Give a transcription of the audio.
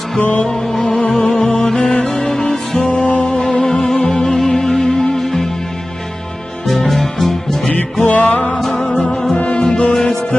Con el sol. Y cuando esté